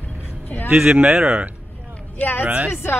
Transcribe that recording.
Yeah. Is it matter? Yeah, it's just.